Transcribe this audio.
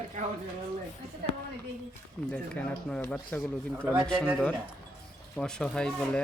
দেখেন আপনারা, বাচ্চাগুলো কিন্তু অনেক সুন্দর, অসহায় বলে।